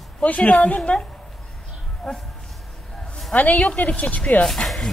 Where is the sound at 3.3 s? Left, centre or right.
Left.